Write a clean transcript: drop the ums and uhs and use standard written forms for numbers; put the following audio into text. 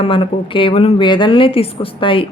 మనకు కేవలం వేదనలే తీసుకొస్తాయి.